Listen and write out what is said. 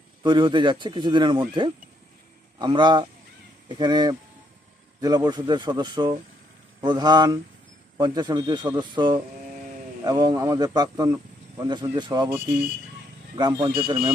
তৈরি হতে যাচ্ছে কিছুদিনের মধ্যে। আমরা এখানে জেলা পরিষদের সদস্য, প্রধান, পঞ্চায়েত সমিতির সদস্য এবং আমাদের প্রাক্তন পঞ্চায়েত সমিতির সভাপতি, গ্রাম পঞ্চায়েতের।